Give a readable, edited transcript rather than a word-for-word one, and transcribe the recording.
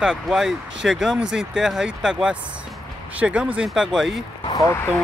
Itaguaí. Chegamos em terra Itaguaçu. Chegamos em Itaguaí. Faltam